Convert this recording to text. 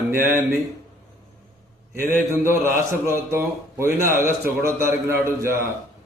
అన్యాయాన్ని ఏదైతుందో రాష్ట్ర ప్రభుత్వం పోయిన ఆగస్టు 1వ తారీఖు నాడు.